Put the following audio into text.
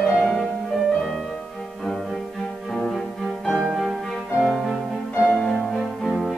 (no speech)